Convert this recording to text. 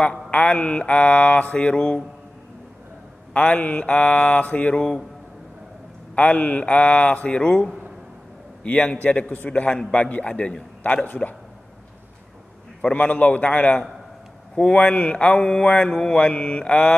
Al-akhiru, al-akhiru, al-akhiru, yang tiada kesudahan bagi adanya. Tak ada sudah. Firman Allah Ta'ala, huwal awwal wal